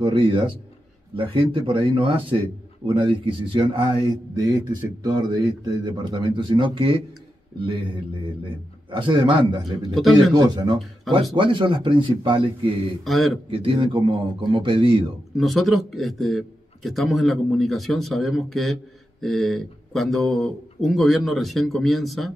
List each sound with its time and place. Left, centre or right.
0.0 s speech: right
8.9 s speech: centre
9.8 s a man's voice: centre
10.3 s speech: centre
13.0 s a man's voice: centre
13.5 s speech: right
15.3 s a man's voice: centre